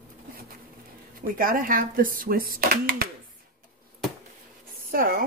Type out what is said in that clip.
We gotta have the Swiss cheese. So